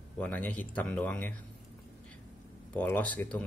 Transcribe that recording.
Warnanya hitam doang ya, polos gitu.